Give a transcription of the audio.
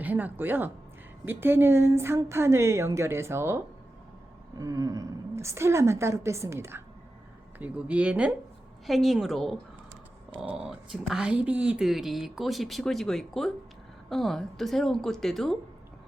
해놨고요. 밑에는 상판을 연결해서 스텔라만 따로 뺐습니다. 그리고 위에는 행잉으로 지금 아이비들이 꽃이 피고 지고 있고 또 새로운 꽃대도.